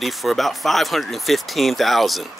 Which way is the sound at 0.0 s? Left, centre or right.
Centre.